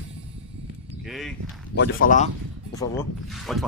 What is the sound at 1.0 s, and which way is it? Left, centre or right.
Speech, centre.